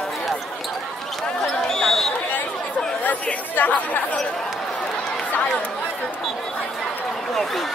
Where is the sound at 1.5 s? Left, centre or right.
Centre.